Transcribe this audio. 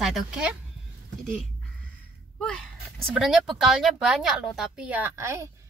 Oke. Jadi, wah, sebenarnya bekalnya banyak loh, tapi ya,